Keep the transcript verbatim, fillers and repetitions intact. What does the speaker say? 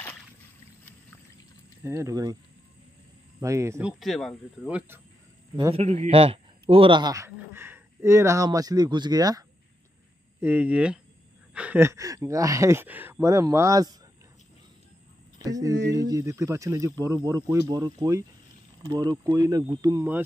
হ্যাঁ, ঢুকে নেই ভাই, গেছে। ঢুকছে বাল ভিতরে, ওই তো। হ্যাঁ, ও রাহা, এ রাহা মাছলি ঘুষ গয়া। এই যে গাইস, মানে মাছ, এই যে এই যে দেখতে পাচ্ছেন, এই যে বড় বড় কই, বড় কই, বড় কই না গুতুম মাছ।